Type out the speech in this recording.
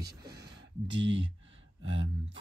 Die